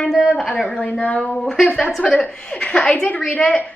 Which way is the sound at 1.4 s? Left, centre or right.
Centre.